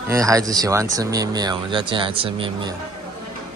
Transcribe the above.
因为孩子喜欢吃面面，我们就进来吃面面。